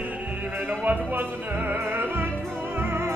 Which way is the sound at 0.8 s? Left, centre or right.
Right.